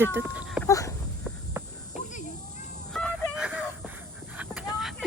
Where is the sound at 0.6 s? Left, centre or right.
Centre.